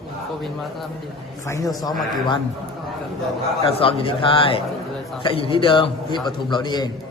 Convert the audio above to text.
โควินมาตามดิ ไฟต์เราซ้อมมากี่วัน ก็ซ้อมอยู่ที่ค่าย แค่อยู่ที่เดิมที่ปทุมเรานี่เอง